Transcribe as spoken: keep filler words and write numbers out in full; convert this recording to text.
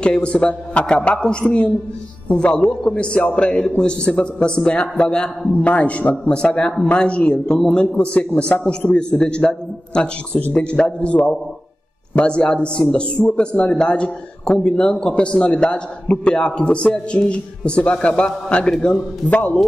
Que aí você vai acabar construindo um valor comercial para ele. Com isso você vai, vai, ganhar, vai ganhar mais, vai começar a ganhar mais dinheiro. Então, no momento que você começar a construir sua identidade artística, sua identidade visual, baseada em cima da sua personalidade, combinando com a personalidade do P A que você atinge, você vai acabar agregando valor.